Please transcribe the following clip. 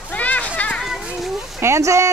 Hands in.